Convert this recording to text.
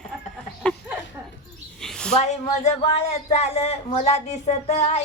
बाई मज बाळ चाल मला दिसत.